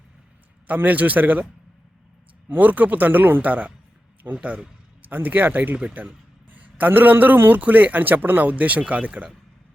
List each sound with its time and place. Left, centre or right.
0.9 s speech: right
2.5 s speech: right
3.4 s speech: right
5.0 s a man's voice: right
8.4 s speech: right